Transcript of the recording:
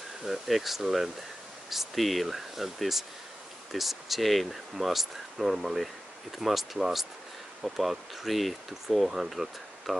Excellent steel, and this chain must normally, it must last about 300 to 400,000.